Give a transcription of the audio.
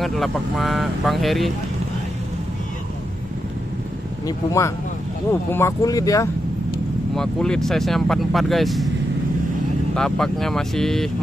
Lapak Bang Heri. Ini Puma. Puma kulit ya. Puma kulit size-nya 44 guys. Tapaknya masih